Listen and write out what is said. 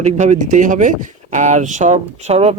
সঠিকভাবে দিতেই হবে। আর সর্ব।